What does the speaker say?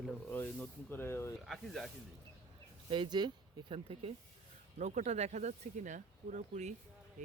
ওই নতুন করে ওই আকিজে। এই যে এখান থেকে নৌকাটা দেখা যাচ্ছে কিনা পুরোপুরি।